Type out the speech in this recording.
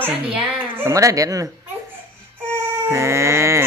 Muab dab diav.